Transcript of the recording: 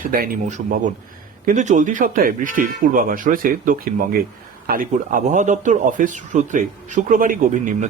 দেয়নি মৌসম ভবন। কিন্তু চলতি সপ্তাহে বৃষ্টির পূর্বাভাস রয়েছে দক্ষিণবঙ্গে। আলিপুর আবহাওয়া দপ্তর অফিস সূত্রে শুক্রবারই গভীর নিম্ন।